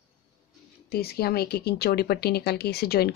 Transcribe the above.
तो इसकी हम 1-1 इंच चौड़ी पट्टी निकाल के इसे ज्वाइन।